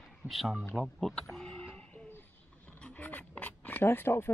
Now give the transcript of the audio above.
You sign the logbook. Should I stop?